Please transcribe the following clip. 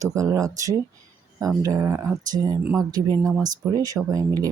গতকাল রাত্রে আমরা হচ্ছে মাগরিবের নামাজ পড়ে সবাই মিলে।